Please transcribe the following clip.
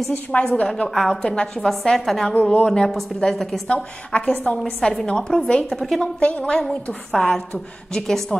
Existe mais a alternativa certa, né? Anulou, né, a possibilidade da questão, a questão não me serve não. Aproveita, porque não é muito farto de questões.